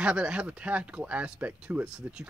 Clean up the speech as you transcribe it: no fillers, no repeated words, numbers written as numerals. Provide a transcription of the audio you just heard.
Have a tactical aspect to it so that you